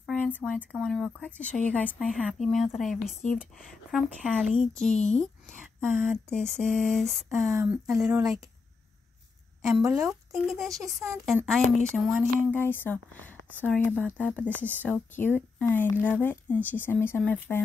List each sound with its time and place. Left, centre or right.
0.0 s a woman's voice: centre
5.9 s speech: left
6.3 s a woman's voice: centre
9.8 s speech: centre
10.3 s a woman's voice: centre